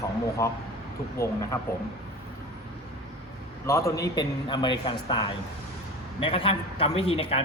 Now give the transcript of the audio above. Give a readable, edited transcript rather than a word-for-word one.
ของ Mohawk ทุกวงนะครับผม ล้อตัวนี้เป็น American style แม้กระทั่งกรรมวิธีในการ